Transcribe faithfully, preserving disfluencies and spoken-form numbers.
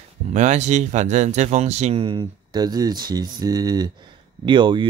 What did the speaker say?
没关系，反正这封信的日期是六月。